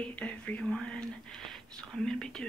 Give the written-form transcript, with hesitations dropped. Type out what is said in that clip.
Hey everyone, so I'm going to be doing